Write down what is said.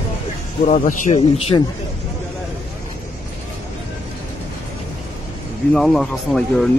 Buradakı ilkin binanın arxasında da görünür.